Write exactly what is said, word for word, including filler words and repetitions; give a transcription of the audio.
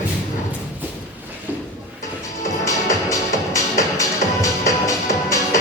(no speech)